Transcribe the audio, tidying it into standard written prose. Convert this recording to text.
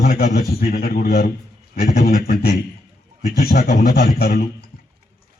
ప్రధాన కార్యదర్శి శ్రీ వెంకటగౌడ్ గారు, వేదిక ఉన్నటువంటి విద్యుత్ శాఖ ఉన్నతాధికారులు.